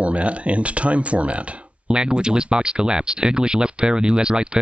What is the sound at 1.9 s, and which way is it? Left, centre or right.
Speech, right.